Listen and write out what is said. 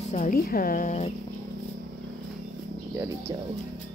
Bisa lihat dari jauh.